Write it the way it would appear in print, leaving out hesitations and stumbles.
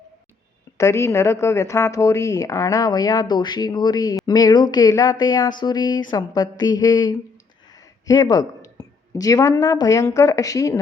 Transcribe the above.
तरी नरक व्यथा थोरी, आणावया दोषी घोरी, मेळू केला ते आसुरी संपत्ती हे. हे बघ, जीवांना भयंकर अशी.